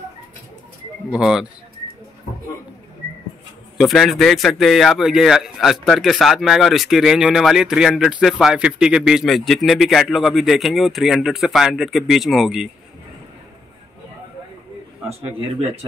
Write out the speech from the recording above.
बहुत। तो फ्रेंड्स देख सकते हैं आप, ये अस्तर के साथ में आएगा और इसकी रेंज होने वाली है 300 से 550 के बीच में। जितने भी कैटलॉग अभी देखेंगे वो 300 से 500 के बीच में होगी। और उसका घेर भी अच्छा।